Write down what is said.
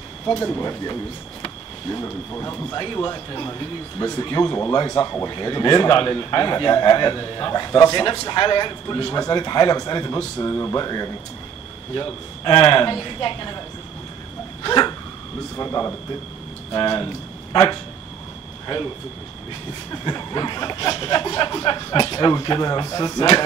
اتفضل. وردي قوي بس بيملى في الفاضي. أو في اي وقت لما بيجي. بس كيوز والله صح، وحياة بيرجع للحالة. احتراف. هي نفس الحالة يعني في كل مش مسألة حاله، مسألة بص يعني. يلا. And خلي ايدي على الكنبة يا أستاذ. بص فرد على بتت. And action. حلو الفكرة. مش قوي كده يا أستاذ.